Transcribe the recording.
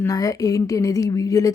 ఉన్నాయా ఏంటి అనేది ఈ వీడియోలో.